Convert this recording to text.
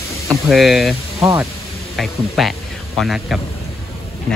อำเภอฮอดไปขุนแปะพอนัดกับ